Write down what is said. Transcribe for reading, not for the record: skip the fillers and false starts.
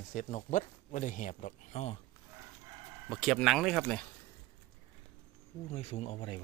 เสร็จนกเบิด บ่ได้แหบดอก เอ้า บักเขียบหนังเลยครับเนี่ย อู้ หน่วยสูงเอาบ่ได้วะ